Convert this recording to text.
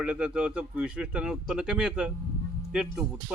पडलं तर जवळजवळ 20-20 टन उत्पन्न कमी येतं. ते उत्पन्न.